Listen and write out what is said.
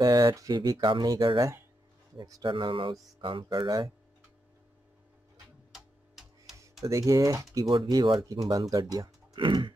Pad फिर भी काम नहीं कर रहा है, एक्सटर्नल माउस काम कर रहा है। तो देखिए कीबोर्ड भी वर्किंग बंद कर दिया।